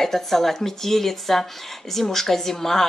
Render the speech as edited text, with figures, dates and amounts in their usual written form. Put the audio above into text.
Этот салат метелица, зимушка-зима.